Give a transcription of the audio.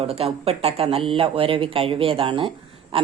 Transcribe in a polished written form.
കൊടുക്കാം. ഉപ്പിട്ടൊക്കെ നല്ല ഉരവി കഴുകിയതാണ്. ആ.